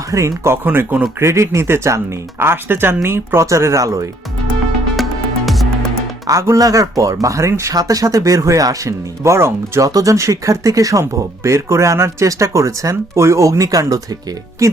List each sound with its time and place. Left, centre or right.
0.1 s speech: right
1.2 s speech: right
5.5 s music: centre
6.3 s speech: right